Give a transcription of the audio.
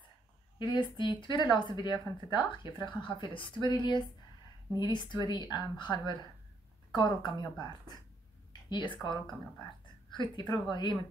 Hierdie is die tweede laaste video van vandag. Juffrou gaan gou vir julle 'n storie lees en hierdie storie gaan oor Karel Kameelperd. Hier is Karel Kameelperd. Goed, juffrou wil hê jy moet